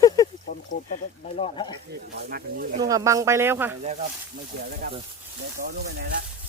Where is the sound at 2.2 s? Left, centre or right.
Right.